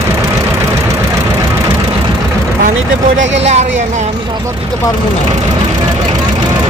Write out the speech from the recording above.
পানিতে পড়ে গেলে আর ইয়ে না, আমি সাঁতার দিতে পারবো না।